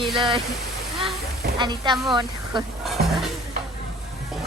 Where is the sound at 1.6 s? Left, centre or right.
Centre.